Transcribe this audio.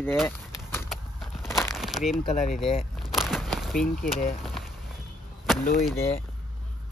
ಇದೆ, cream colour ಇದೆ, pink ಇದೆ, ಬ್ಲೂ ಇದೆ.